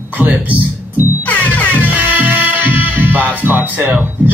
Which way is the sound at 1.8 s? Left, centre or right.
Right.